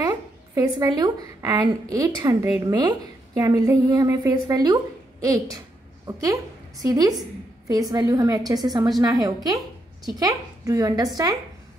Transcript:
Face value and 800 में क्या मिल रही है हमें face value? 8। Okay, see this face value हमें अच्छे से समझना है। ओके, ठीक है, do you understand?